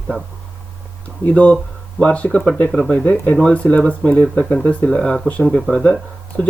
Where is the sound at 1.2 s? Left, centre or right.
Left.